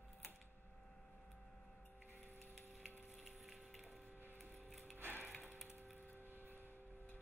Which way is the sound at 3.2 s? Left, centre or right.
Centre.